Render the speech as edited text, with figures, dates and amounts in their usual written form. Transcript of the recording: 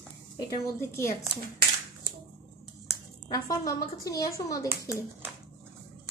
এটার মধ্যে কি আছে? রাফান, মামার কাছে নিয়ে আসো মা, দেখি।